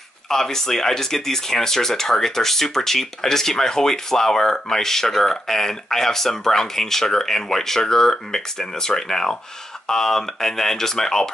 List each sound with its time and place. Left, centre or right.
0.3 s speech: centre